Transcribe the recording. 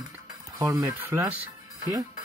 Format flash here.